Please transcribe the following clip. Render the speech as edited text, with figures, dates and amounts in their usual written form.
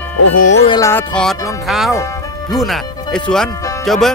โอ้โห เวลาถอดรองเท้า พู้นน่ะ ไอ้สวน เจ้าเบิ่ง